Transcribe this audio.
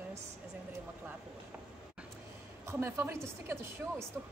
Thuis en zijn we er helemaal klaar voor. Goh, mijn favoriete stuk uit de show is toch